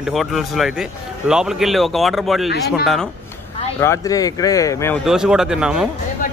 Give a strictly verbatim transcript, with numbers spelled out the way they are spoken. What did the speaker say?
హోటల్స్లో అయితే లోపలికి వెళ్ళి ఒక వాటర్ బాటిల్ తీసుకుంటాను. రాత్రి ఇక్కడే మేము దోశ కూడా తిన్నాము.